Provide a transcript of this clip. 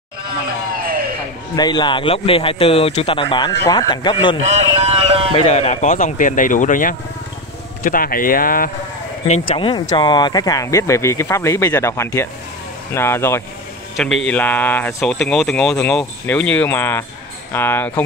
Đây là lốc D24 chúng ta đang bán quá đẳng cấp luôn. Bây giờ đã có dòng tiền đầy đủ rồi nhé. Chúng ta hãy nhanh chóng cho khách hàng biết, bởi vì cái pháp lý bây giờ đã hoàn thiện rồi. Chuẩn bị là sổ từng ô từng ô từng ô. Nếu như mà không.